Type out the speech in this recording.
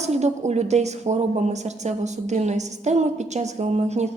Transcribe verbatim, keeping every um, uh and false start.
Наслідок у людей з хворобами серцево-судинної системи під час геомагнітної.